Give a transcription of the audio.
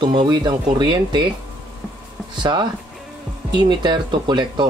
Tumawid ang kuryente sa emitter to collector.